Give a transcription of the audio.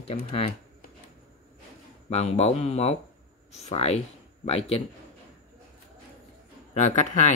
2 bằng 41,79. Rồi cách 2.